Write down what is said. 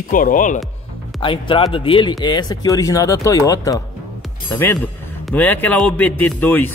Corolla, a entrada dele é essa aqui, original da Toyota, ó. Tá vendo? Não é aquela OBD2.